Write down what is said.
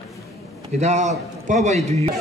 Hita papa itu.